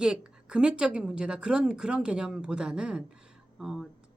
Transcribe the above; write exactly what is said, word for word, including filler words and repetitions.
이게 금액적인 문제다 그런 그런 개념보다는 어.